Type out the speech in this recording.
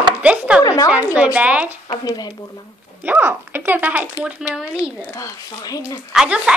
This doesn't sound so bad. I've never had watermelon. No, I've never had watermelon either. Oh, fine. I just